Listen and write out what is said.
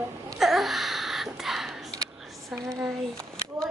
Udah selesai.